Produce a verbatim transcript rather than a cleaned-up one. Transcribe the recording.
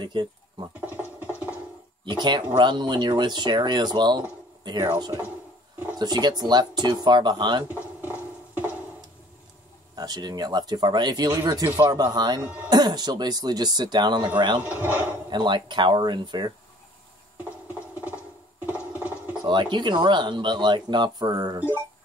Kid, come on. You can't run when you're with Sherry as well. Here, I'll show you. So if she gets left too far behind... Uh, she didn't get left too far behind. If you leave her too far behind, she'll basically just sit down on the ground and, like, cower in fear. So, like, you can run, but, like, not for...